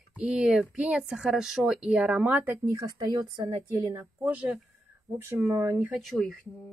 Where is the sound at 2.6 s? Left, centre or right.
Right.